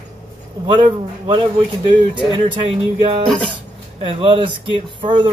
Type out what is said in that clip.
Whatever we can do to entertain you guys and let us get further.